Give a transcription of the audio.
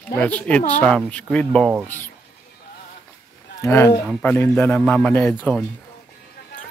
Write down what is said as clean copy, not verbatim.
Let's eat some squid balls. Yan, ang paninda ng mama ni Edson.